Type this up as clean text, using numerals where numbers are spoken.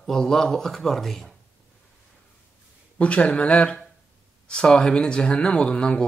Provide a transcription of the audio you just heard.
vallahu akbar deyin. Bu kəlmələr sahibini cəhənnəm odundan qoruyur.